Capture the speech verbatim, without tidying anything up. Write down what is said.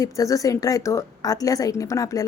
झिपचा जो सेंटर आहे तो आतल्या साईडने पण आपल्याला.